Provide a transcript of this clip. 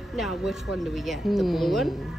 Now, which one do we get? The blue one?